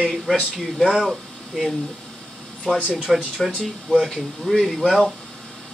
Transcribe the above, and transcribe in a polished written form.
Rescued now in Flight Sim 2020, working really well.